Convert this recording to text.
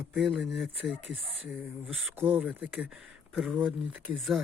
Запилення, як це якесь воскове, таке природній такий захист.